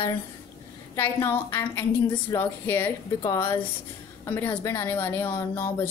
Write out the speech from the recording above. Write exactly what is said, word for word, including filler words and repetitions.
Right now I am ending this vlog here because अब मेरे husband आने वाले हैं और नौ बजे।